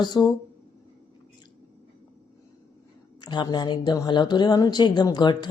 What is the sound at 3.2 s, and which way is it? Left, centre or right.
Speech, centre.